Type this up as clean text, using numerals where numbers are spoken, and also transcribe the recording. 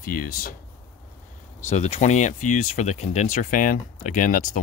Fuse. So the 20 amp fuse for the condenser fan, again, that's the